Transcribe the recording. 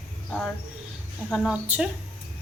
আর এখানে হচ্ছে।